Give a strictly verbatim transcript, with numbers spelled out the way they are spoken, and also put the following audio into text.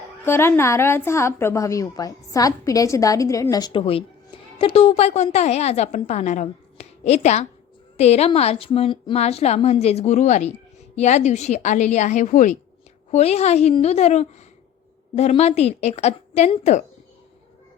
करा नारळाचा हा प्रभावी उपाय, सात पिढ्याचे दारिद्र्य नष्ट होईल. तर तो उपाय कोणता आहे आज आपण पाहणार आहोत. येत्या तेरा मार्च म्हण मार्चला म्हणजेच गुरुवारी या दिवशी आलेली आहे होळी. होळी हा हिंदू धर्म धर्मातील एक अत्यंत.